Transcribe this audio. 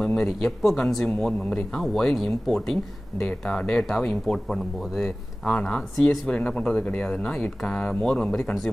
Memory. எப்போ consume மோர் மெமரினா while importing data, டேட்டாவை import பண்ணும்போது. ஆனால் சிஎஸ்வியில் என்ன பண்ணுறது கிடையாதுன்னா it more memory consume.